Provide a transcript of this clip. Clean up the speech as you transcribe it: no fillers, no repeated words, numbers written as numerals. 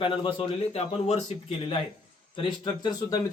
Panel बसवलेले ते आपण वर शिफ्ट केलेले आहेत. तर हे स्ट्रक्चर सुद्धा.